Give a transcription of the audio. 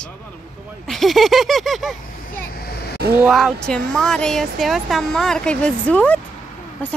Wow, ce mare este ăsta, Marc, ai văzut? Ăsta.